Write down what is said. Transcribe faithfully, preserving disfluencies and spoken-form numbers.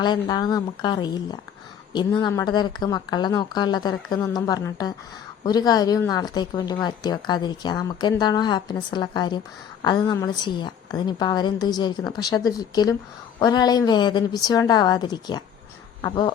എന്താണെന്ന് നമുക്കറിയില്ല. ഇന്ന് നമ്മുടെ തിരക്ക്, മക്കളെ നോക്കാനുള്ള തിരക്ക് എന്നൊന്നും പറഞ്ഞിട്ട് ഒരു കാര്യവും നാളത്തേക്ക് വേണ്ടി മാറ്റി വെക്കാതിരിക്കുക. നമുക്ക് എന്താണോ ഹാപ്പിനെസ് ഉള്ള കാര്യം അത് നമ്മൾ ചെയ്യുക. അതിനിപ്പോൾ അവരെന്ത് വിചാരിക്കുന്നു, പക്ഷെ അതൊരിക്കലും ഒരാളെയും വേദനിപ്പിച്ചുകൊണ്ടാവാതിരിക്കുക. അപ്പോൾ.